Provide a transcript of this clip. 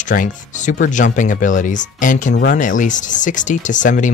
Strength, super jumping abilities, and can run at least 60 to 70